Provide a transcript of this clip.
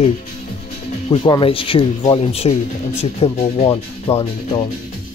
Wigwam HQ Volume 2, MC Pinball 1, Blinding Don.